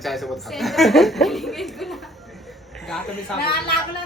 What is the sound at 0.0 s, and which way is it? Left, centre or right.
Speech, centre.